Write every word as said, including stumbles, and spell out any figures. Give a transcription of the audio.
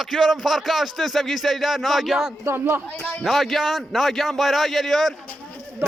Bakıyorum farkı açtı sevgili seyirciler. Nagihan. Damla. Nagihan, Nagihan bayrağı geliyor.